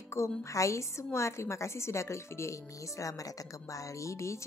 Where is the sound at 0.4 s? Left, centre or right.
Left.